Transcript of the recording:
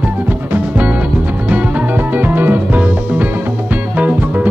(no speech)